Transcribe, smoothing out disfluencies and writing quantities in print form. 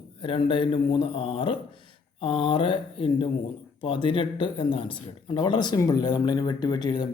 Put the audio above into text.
2 × 3 6, 6 × 3 18 എന്ന ആൻസർ കിട്ടും. കണ്ടോ, വളരെ സിമ്പിളല്ലേ? നമ്മളിതിനെ വെട്ടി വെട്ടി എഴുതാൻ.